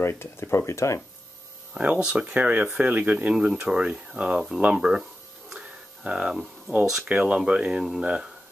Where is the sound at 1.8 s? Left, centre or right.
Centre.